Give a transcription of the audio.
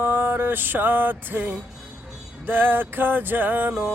সাথে দেখা যেন।